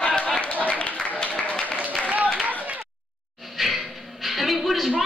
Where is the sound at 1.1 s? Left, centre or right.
Left.